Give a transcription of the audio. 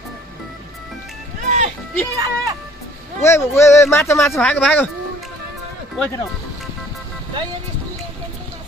ओए ओए ओए, माछा माछा, भागो भागो।